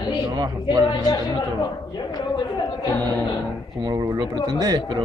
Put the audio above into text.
No vas a jugar los 90 minutos como lo pretendés, pero.